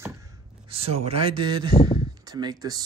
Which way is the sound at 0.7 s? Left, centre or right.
Centre.